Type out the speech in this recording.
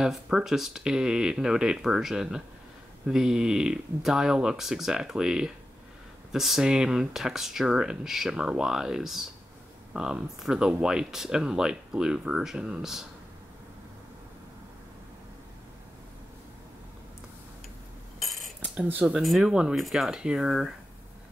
Have purchased a no date version, the dial looks exactly the same texture and shimmer wise for the white and light blue versions. And so the new one we've got here